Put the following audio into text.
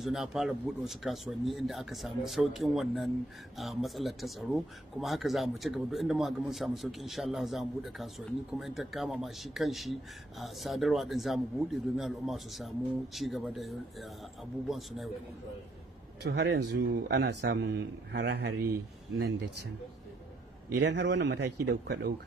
Na fara buɗe wasu kasuwanni inda aka samu sauƙin wannan matsalar ta tsaro, kuma haka za mu ci gaba. Duk inda muka ga mun samu sauƙi, insha Allah za mu buɗe kasuwanni, kuma in ta kama ma shi kan shi sadarwa din za mu buɗe domin al'umma su samu ci gaba da abubuwan su na yau da kullum. To har yanzu ana samun hare-hare nan da can. Idan har wannan mataki da kuka ɗauka.